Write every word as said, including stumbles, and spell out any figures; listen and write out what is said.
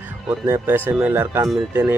उतने पैसे में लड़का मिलते नहीं।